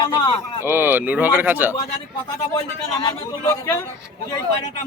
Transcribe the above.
ও, নূর হকের খাঁচা। বাজারে কথাটা বললি কেন আমার মতো লোককে যে এই পায়রাটা।